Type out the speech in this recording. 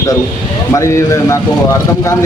మరి నాకు అర్థం కాని.